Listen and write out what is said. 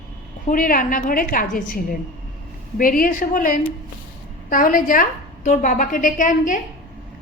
খুড়ি রান্নাঘরে কাজে ছিলেন। বেরিয়ে এসে বলেন, তাহলে যা, তোর বাবাকে ডেকে আনগে।